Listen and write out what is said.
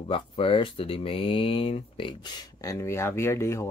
Back first to the main page, and we have here the